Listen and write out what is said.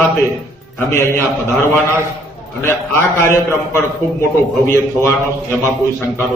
સાથે અમે અહીંયા પધારવાના અને આ કાર્યક્રમ પણ ખૂબ મોટો ભવ્ય થવાનો, એમાં કોઈ શંકાનો.